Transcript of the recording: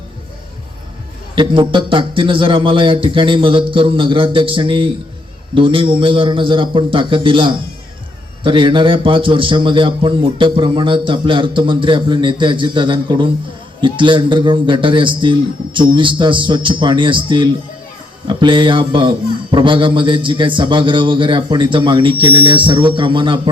एक मोठं ताकदीनं जर आम्हाला या ठिकाणी मदत करून नगराध्यक्षांनी दोन्ही उमेदवारांना जर आपण ताकद दिला तर येणाऱ्या 5 वर्षामध्ये आपण मोठ्या प्रमाणात आपले अर्थमंत्री, आपले नेते अजितदादांकडून इथले अंडरग्राऊंड गटारे असतील, 24 तास स्वच्छ पाणी असतील, आपले या प्रभागामध्ये जी काही सभागृह वगैरे आपण इथं मागणी केलेली आहे, सर्व कामांना आपण.